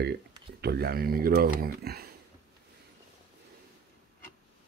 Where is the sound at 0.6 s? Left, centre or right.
Right.